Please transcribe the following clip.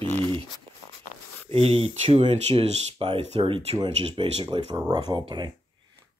Be 82 inches by 32 inches basically for a rough opening.